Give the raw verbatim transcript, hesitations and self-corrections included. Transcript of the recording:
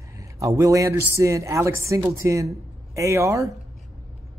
Uh, Will Anderson, Alex Singleton, A R.